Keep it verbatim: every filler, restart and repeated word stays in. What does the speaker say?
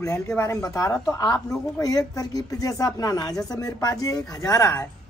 गुड़हल के बारे में बता रहा, तो आप लोगों को एक तरकीब पे जैसा अपनाना है। जैसे मेरे पास ये एक हजारा है।